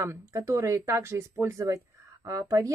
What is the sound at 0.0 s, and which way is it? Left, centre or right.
Speech, right.